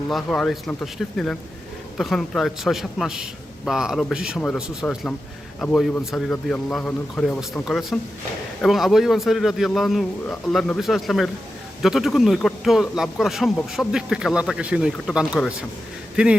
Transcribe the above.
আলাইহি ইসলাম তশরিফ নিলেন, তখন প্রায় 6-7 মাস বা আরও বেশি সময় রসুল সাল্লাল্লাহু আলাইহি ইসলাম আবু আইয়ুব আনসারী রাদিয়াল্লাহু আনহুর ঘরে অবস্থান করেছেন। এবং আবু আইয়ুব আনসারী রাদিয়াল্লাহু আনহু আল্লাহ নবী সাল্লাল্লাহু আলাইহি ইসলামের যতটুকু নৈকট্য লাভ করা সম্ভব সব দিক থেকে আল্লাহ তাকে সেই নৈকট্য দান করেছেন। তিনি